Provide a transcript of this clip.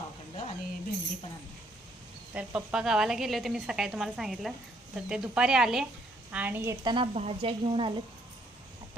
गावाकडलं आणि भेंडी पण आणली. तर पप्पा गावाला गेले होते, मी सकाळी तुम्हाला सांगितलं. तर ते दुपारी आले आणि येताना भाज्या घेऊन आले. आता.